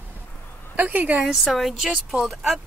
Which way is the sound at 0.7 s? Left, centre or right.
Right.